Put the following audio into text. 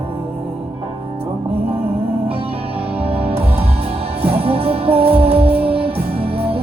ตรงนี้ แค่เธอจะไป